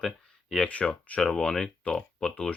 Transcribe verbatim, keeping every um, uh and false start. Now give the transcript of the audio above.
Якщо червоний, то потужність.